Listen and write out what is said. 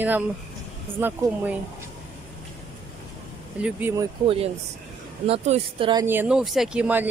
Нам знакомый любимый Коллинз. На той стороне, ну, всякие маленькие.